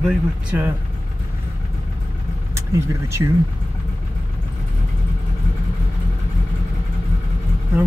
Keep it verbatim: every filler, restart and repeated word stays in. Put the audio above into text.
But uh, needs a bit of a tune.